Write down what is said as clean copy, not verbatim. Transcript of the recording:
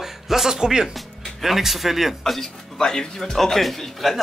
Lass das probieren. Wir haben nichts zu verlieren. Also ich war ewig nicht mehr drin. Okay. Ich brenne.